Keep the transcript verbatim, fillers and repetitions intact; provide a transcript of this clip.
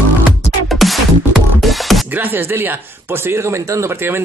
Gracias, Delia, por seguir comentando prácticamente.